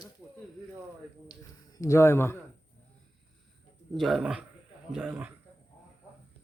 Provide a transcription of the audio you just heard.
জয় মা, জয় মা, জয় মা।